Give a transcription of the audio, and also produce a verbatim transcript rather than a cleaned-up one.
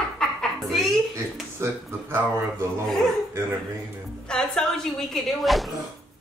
See? It took the power of the Lord intervening. I told you we could do it.